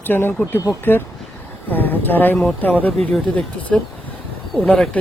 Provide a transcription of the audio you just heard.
Channel কর্তৃপক্ষের যারা এই মুহূর্তে আমাদের ভিডিওটি দেখতেছেন, ওনার একটা।